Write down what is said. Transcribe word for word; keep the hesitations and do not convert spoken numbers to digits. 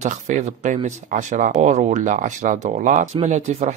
تخفيض بقيمة عشرة اورو ولا عشرة دولار. تسمى الهاتف راح.